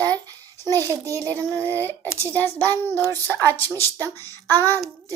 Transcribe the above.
Şimdi hediyelerimizi açacağız. Ben doğrusu açmıştım ama.